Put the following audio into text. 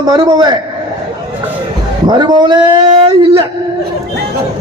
மருமவ மருமவளே இல்ல.